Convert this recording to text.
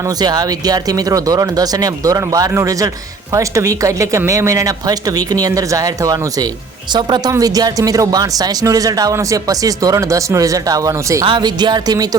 છે. હા વિદ્યાર્થી મિત્રો, ધોરણ 10 અને ધોરણ 12નું result first week એટલે કે મે મહિનાના ફર્સ્ટ વીકની અંદર જાહેર થવાનું છે. સૌપ્રથમ વિદ્યાર્થી મિત્રો, 12 સાયન્સનું રિઝલ્ટ આવવાનું છે, પછી ધોરણ 10નું રિઝલ્ટ આવવાનું છે. હા વિદ્યાર્થી મિત્રો.